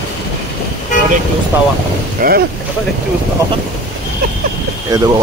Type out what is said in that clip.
और एक चूसता हुआ। हैं? और एक चूसता हुआ। ये देखो।